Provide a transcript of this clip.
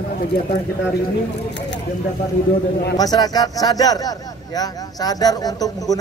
Kegiatan kita hari ini yang mendapat ide dari masyarakat sadar, ya, sadar untuk menggunakan.